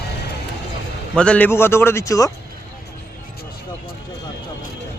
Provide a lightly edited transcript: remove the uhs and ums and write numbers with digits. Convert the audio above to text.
বলতে লেবু কত করে দিচ্ছ গো?